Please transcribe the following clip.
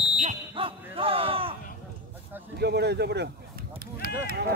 잊어버려, 잊어버려.